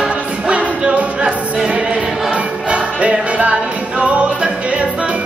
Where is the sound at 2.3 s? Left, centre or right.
Right.